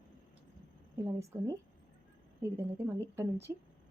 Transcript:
ఇలా వేసుకొని ఈ విధంగా అయితే మళ్ళీ ఇక్కడ నుంచి.